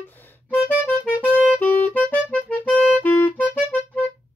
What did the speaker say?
(no speech)